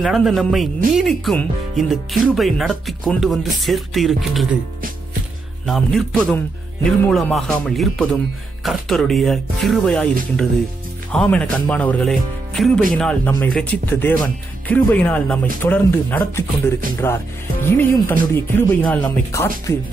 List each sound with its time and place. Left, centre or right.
0.0 s speech: centre
5.7 s speech: centre
11.1 s speech: centre